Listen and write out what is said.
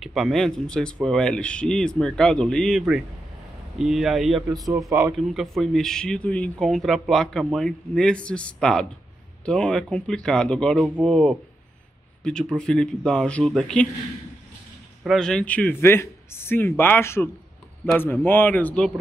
Equipamento, não sei se foi o OLX, Mercado Livre, e aí a pessoa fala que nunca foi mexido e encontra a placa-mãe nesse estado. Então é complicado. Agora eu vou pedir pro Felipe dar uma ajuda aqui pra gente ver se embaixo das memórias do